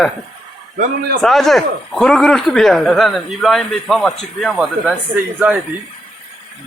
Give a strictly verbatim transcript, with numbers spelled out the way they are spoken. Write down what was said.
Ben onu yaptım. Sadece kuru gürültü mü yani? Efendim, İbrahim Bey tam açıklayamadı. Ben size izah edeyim.